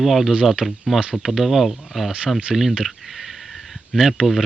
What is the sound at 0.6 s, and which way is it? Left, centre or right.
Speech, left.